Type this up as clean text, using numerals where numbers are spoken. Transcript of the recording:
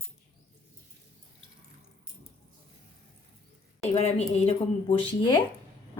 এবার আমি এইরকম বসিয়ে।